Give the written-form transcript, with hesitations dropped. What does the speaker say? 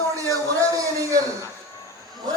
உறவை நீங்கள்.